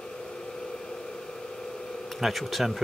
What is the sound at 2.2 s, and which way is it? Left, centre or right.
Speech, centre.